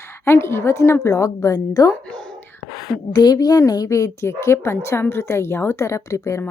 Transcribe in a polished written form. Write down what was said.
And ಇವತ್ತಿನ vlog ಬಂದು ದೇವಿಯ ನೈವೇದ್ಯಕ್ಕೆ ಪಂಚಾಮೃತ ಯಾವ ಥರ ಪ್ರಿಪೇರ್.